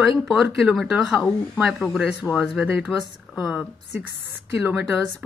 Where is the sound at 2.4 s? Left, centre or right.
Centre.